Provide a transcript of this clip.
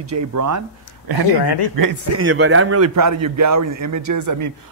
J. Braun. Hey, Randy. Great seeing you, buddy. I'm really proud of your gallery and the images. I mean,